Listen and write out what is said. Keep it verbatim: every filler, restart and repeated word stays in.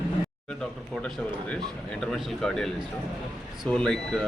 Doctor Kota Girish, interventional cardiologist. So like.